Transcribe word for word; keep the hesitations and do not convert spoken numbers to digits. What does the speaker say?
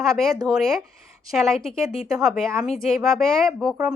ভাবে ধরে সেলাইটিকে দিতে হবে। আমি যেভাবে বক্রম।